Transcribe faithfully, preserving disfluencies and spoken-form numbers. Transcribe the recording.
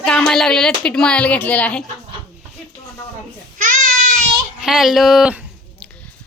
कामाला लागलेलं आहेत, पीठ मळायला घेतलेलं आहे. हॅलो.